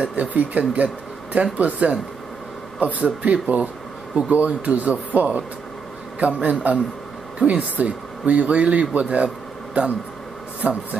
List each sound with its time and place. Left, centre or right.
0.0 s speech: right
10.6 s speech: right